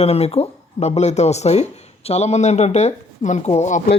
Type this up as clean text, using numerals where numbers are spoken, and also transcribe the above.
మీకు డబ్బులు అయితే వస్తాయి. చాలామంది ఏంటంటే మనకు అప్లై.